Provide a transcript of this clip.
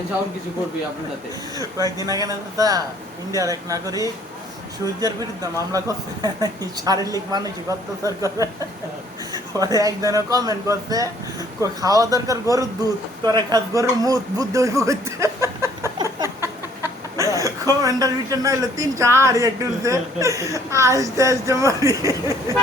শাওন কিছু করবি আপনার সাথে। কয়েকদিন আগে না চাচা, ইন্ডিয়ার এক নাগরিক সূর্যের বিরুদ্ধে মামলা করছে, শারীরিক মানসিক অত্যাচার করে। পরে একজনে কমেন্ট করছে, খাওয়া দরকার গরুর দুধ, তোরা খাস গরুর মুত, বুদ্ধ হইব করতে। কমেন্টের ভিতরে নাইলে 300 আর একটু আসতে আসতে মরি।